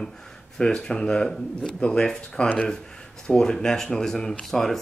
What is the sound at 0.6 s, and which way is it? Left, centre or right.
Speech, centre.